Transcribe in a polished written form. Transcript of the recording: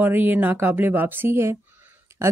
और ये नाकाबिल वापसी है।